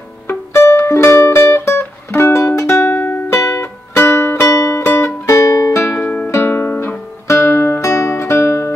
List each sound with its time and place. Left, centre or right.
0.3 s music: left
2.9 s music: left
3.3 s music: left
5.8 s music: left
6.4 s music: left
7.2 s music: left
7.5 s music: left